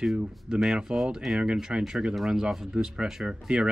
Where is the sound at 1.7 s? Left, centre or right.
Right.